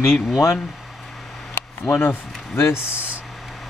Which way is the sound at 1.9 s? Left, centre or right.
Left.